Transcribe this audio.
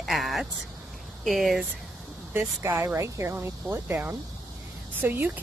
At is this guy right here. Let me pull it down. So you can